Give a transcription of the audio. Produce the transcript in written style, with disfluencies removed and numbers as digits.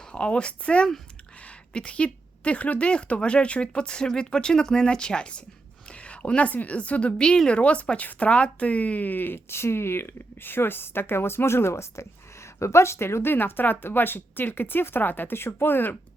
А ось це підхід тих людей, хто вважає, що відпочинок не на часі. У нас всюди біль, розпач, втрати чи щось таке ось можливостей. Ви бачите, людина бачить тільки ці втрати, а те, що